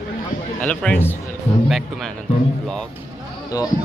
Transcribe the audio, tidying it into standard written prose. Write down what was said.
Hello friends, welcome back to my another vlog. तो।